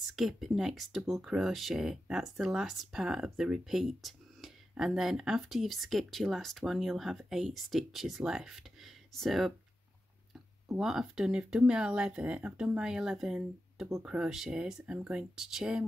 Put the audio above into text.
Skip next double crochet. That's the last part of the repeat. And then after you've skipped your last one, you'll have 8 stitches left. So what I've done, I've done my 11 double crochets. I'm going to chain